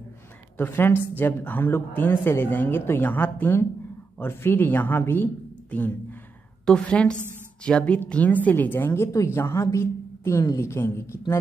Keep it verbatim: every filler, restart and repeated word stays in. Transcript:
तो फ्रेंड्स जब हम लोग तीन से ले जाएंगे तो यहाँ तीन और फिर यहाँ भी तीन। तो फ्रेंड्स जब ये तीन से ले जाएंगे तो यहाँ भी तीन लिखेंगे। कितना?